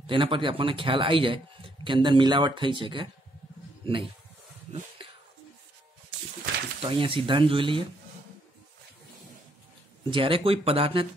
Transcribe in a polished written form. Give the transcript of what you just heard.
તો એના પરથી આપણને ખ્યાલ આવી જાય કે અંદર મિલાવટ થઈ છે કે નહીં. તો અહીંયા સિદ્ધાંત જોઈ લઈએ. જ્યારે કોઈ પદાર્થને